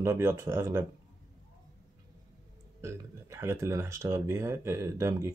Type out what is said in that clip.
الأبيض في أغلب الحاجات اللي أنا هشتغل بيها. دمج.